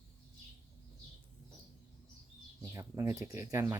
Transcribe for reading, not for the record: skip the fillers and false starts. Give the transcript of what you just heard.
นี่ครับ มันก็จะเกิดการมัด